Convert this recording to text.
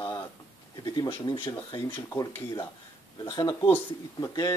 ההיבטים השונים של החיים של כל קהילה. ולכן הקורס יתמקד.